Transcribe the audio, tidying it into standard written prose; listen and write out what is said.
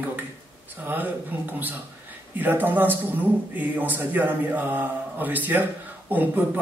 Ok, ça va, bon, comme ça. Il a tendance pour nous, et on s'est dit à vestiaire, on ne peut pas.